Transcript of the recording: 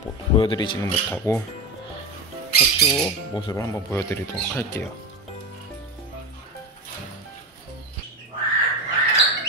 보여드리지는 못하고 설치 후 모습을 한번 보여드리도록 할게요.